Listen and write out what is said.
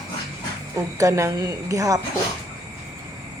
Ug kanang gihapo.